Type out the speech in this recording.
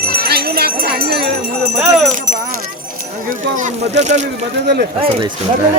ಮಧ್ಯದಲ್ಲಿ. ಹೊಸದ ಇಸ್ಕೊಂಡ್ರೆ.